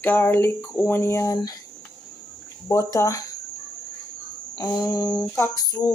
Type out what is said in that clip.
Garlic, onion, butter, kaksu.